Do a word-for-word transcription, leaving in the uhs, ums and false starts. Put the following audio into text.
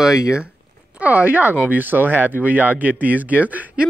For you. Oh, y'all gonna be so happy when y'all get these gifts. You